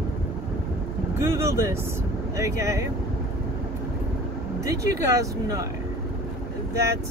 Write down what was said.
Google this, okay? Did you guys know that